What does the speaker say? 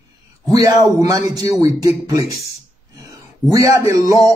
Where humanity will take place. Where the law